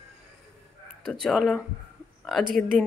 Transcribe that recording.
তো চলো আজকের দিন।